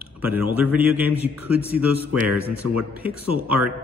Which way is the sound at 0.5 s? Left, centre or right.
Centre.